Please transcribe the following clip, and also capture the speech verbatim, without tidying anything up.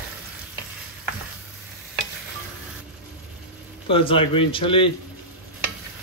Bird's eye green chili.